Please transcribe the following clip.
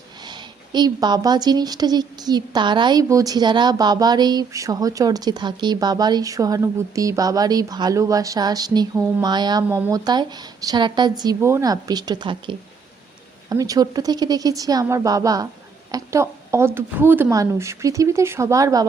এই বাবা জিনিসটা যে কী তারাই বোঝে যারা বাবার এই সহচর্যে থাকে, বাবার এই সহানুভূতি, বাবার এই ভালোবাসা, স্নেহ, মায়া, মমতায় সারাটা জীবন আকৃষ্ট থাকে। আমি ছোট্ট থেকে দেখেছি আমার বাবা একটা অদ্ভুত মানুষ। পৃথিবীতে সবার বাবা।